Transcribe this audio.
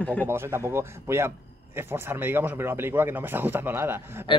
Tampoco, vamos a ver, tampoco voy a esforzarme, digamos, en ver una película que no me está gustando nada.